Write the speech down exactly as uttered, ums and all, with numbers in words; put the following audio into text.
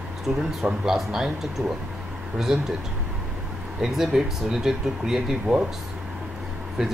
Students from class nine to twelve presented exhibits related to creative works, physics.